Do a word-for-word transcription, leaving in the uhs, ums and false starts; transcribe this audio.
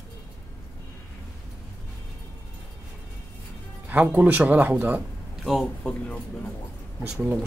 الحام كله شغال يا حوده، ها؟ آه بفضل ربنا. بسم الله ما.